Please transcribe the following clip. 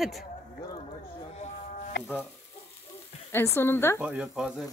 Hadi. En sonunda Yelpaze.